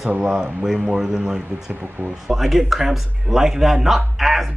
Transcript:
It's a lot, way more than like the typicals. I get cramps like that, not as